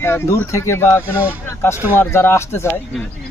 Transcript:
দূর থেকে বা কোনো কাস্টমার যারা আসতে চায়।